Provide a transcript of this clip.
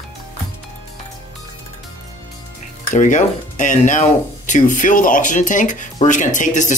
There we go. And now to fill the oxygen tank, we're just going to take this